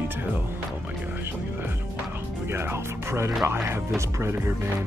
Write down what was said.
Detail. Oh my gosh, look at that. Wow. We got Alpha Predator. I have this Predator, man.